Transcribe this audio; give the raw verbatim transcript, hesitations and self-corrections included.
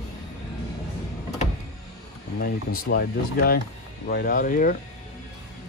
And then you can slide this guy right out of here.